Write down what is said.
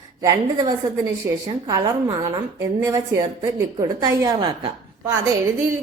2 ദിവസത്തിന് ശേഷം കളർ മണം എന്നിവ ചേർത്ത് ലിക്വിഡ് തയ്യാറാക്കാം. അപ്പോൾ അത് എഴുതി.